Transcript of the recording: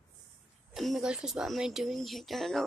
Oh my gosh, what am I doing here? I don't know.